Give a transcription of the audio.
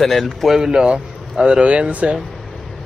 En el pueblo adroguense.